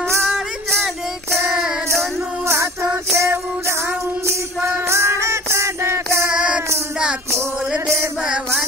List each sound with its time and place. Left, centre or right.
0.3 s music: centre
2.4 s music: right
6.3 s music: centre